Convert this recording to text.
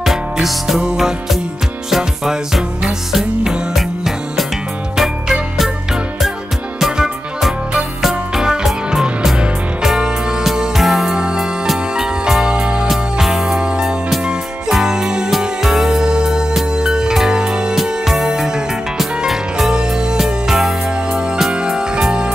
Estou aqui já faz uma semana.